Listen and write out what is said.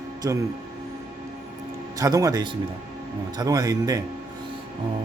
좀 자동화 되어 있습니다. 자동화 되어 있는데.